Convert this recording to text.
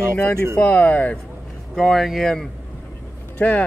95 going in 10.